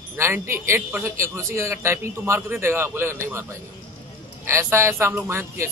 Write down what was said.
98% accuracy का typing तो मार कर दे देगा, बोलेगा नहीं मार पाएंगे। ऐसा ऐसा हम लोग मेहनत किए।